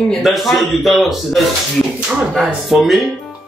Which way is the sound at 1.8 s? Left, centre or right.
Centre.